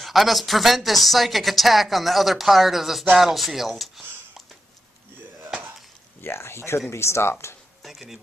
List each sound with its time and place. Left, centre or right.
0.0 s speech: centre
6.2 s speech: left
7.8 s speech: centre